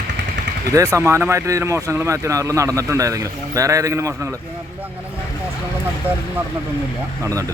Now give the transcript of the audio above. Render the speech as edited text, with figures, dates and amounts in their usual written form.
ഇതേ സമാനമായിട്ട് രീതിയിൽ മോഷണങ്ങൾ മാത്യു നഗറിൽ നടന്നിട്ടുണ്ടോ? ഏതെങ്കിലും വേറെ ഏതെങ്കിലും മോഷണങ്ങൾ? നാട്ടിൽ അങ്ങനെ മോഷണങ്ങളൊന്നും അടുത്ത കാലത്ത് നടന്നിട്ടൊന്നുമില്ല. നടന്നിട്ടില്ല.